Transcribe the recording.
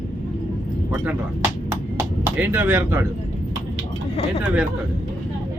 కొట్టండి రా. ఏంటో వీరతాడు, ఏంటో వీరతాడు.